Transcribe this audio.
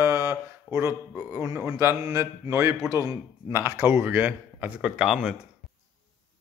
Und dann net neue Butter nachkaufe, gell? Also geht gar net.